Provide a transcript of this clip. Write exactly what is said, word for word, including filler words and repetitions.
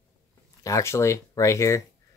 Actually, right here.